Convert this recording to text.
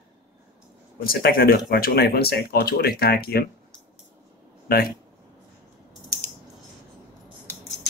Vẫn sẽ tách ra được và chỗ này vẫn sẽ có chỗ để cài kiếm. Đây.